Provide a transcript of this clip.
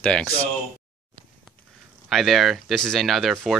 Thanks. Hi there, this is another 4